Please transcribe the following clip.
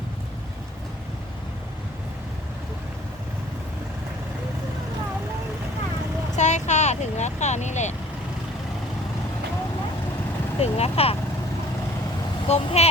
ใช่ค่ะ ถึงแล้วค่ะ นี่แหละ ถึงแล้วค่ะ กรมแพทย์